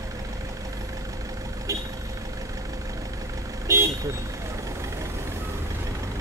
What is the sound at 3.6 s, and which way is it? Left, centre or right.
Vehicle, right.